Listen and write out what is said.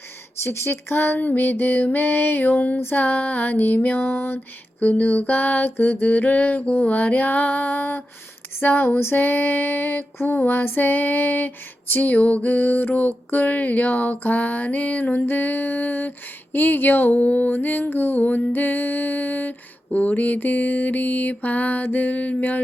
씩씩한 믿음의 용사 아니면 그 누가 그들을 구하랴. 싸우세 구하세 지옥으로 끌려가는 혼들, 이겨오는 그 혼들, 우리들이 받을.